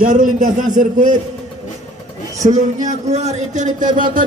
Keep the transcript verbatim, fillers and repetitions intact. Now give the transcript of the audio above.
Jalur lintasan sirkuit seluruhnya keluar, itu yang ditembakkan.